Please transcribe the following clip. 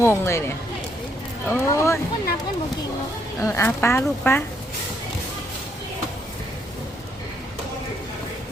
งงเลยเนี่ย โอ้ย คนนับเงินบ่เก่งเนาะ เอออาป้าลูกป้า